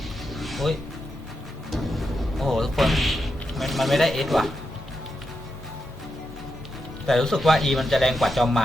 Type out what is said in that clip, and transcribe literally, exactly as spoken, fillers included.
อุ้ย โอ้โหทุกคน มันมันไม่ได้ S ว่ะ แต่รู้สึกว่า E มันจะแรงกว่าจอมมาร